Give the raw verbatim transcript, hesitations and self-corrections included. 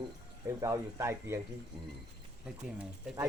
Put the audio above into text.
เอ็งไปเอาอยู่ใต้เตียงที่อืม ใต้เตียงไหน ใต้